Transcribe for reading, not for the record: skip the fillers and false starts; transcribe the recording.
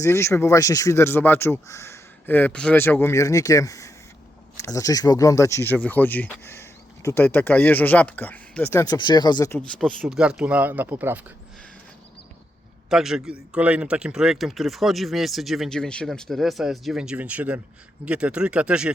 Zdjęliśmy, bo właśnie Świder zobaczył, przeleciał go miernikiem. Zaczęliśmy oglądać i że wychodzi tutaj taka jeżożabka. To jest ten, co przyjechał spod Stuttgartu na poprawkę. Także kolejnym takim projektem, który wchodzi w miejsce 997 4S jest 997 GT3. Też.